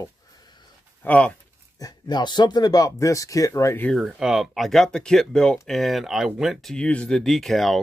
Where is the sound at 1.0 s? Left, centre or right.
Left.